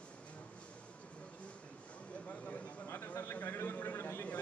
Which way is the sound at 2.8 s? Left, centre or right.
Left.